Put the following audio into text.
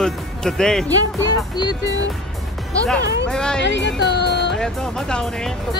The day. Yes, you too. Bye bye. バイバイ。ありがとう。ありがとう。また会おうね。